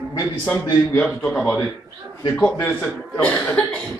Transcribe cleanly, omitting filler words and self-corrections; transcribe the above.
Maybe someday we have to talk about it. There's a